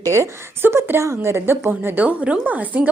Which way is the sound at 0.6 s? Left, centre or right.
Right.